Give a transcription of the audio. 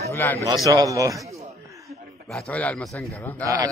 ما شاء الله. بعتوا لي على الماسنجر. ها.